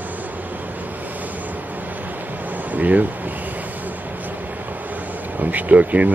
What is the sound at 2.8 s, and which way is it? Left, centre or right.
Speech, right.